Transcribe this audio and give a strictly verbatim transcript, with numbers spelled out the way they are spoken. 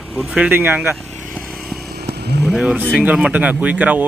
Good fielding அங்கே. ஒரே ஒரு சிங்கிள் மட்டுங்க. குயிக்கராக.